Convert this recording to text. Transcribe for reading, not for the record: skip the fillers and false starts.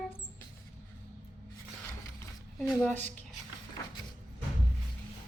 Милашки.